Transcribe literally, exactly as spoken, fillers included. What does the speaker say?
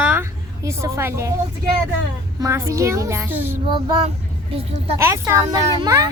Yusuf Ali. Maskeliler. Babam biz uzak El salla Hüma.